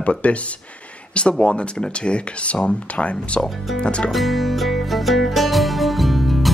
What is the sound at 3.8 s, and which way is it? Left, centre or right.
Speech, left.